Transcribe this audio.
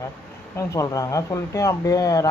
சொல்கிறாங்க. சொல்லிட்டு அப்படியே.